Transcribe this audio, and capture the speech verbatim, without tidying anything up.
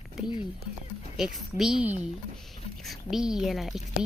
D X D X D อะไร X D.